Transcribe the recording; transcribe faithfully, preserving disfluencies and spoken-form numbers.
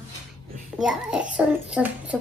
Ya, son, son, son.